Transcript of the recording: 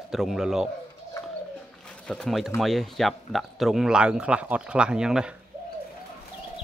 ទ្រុងលលកតែថ្មីថ្មីឯងចាប់ដាក់ទ្រុងឡើងខ្លះអត់ខ្លះអញ្ចឹងណា។